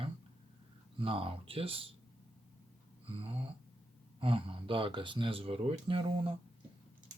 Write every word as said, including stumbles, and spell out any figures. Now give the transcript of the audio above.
Наутіс. Ну, ага, Дагас незворотня руна.